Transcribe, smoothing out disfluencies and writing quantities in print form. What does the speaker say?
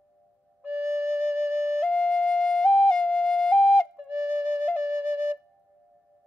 (no speech)